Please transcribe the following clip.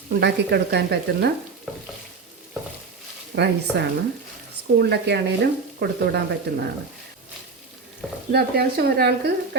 ഉണ്ടാക്കിക്കൊടുക്കാൻ പറ്റുന്ന റൈസാണ്. സ്കൂളിലൊക്കെ ആണെങ്കിലും കൊടുത്തുവിടാൻ പറ്റുന്നതാണ്. ഇത് അത്യാവശ്യം ഒരാൾക്ക്.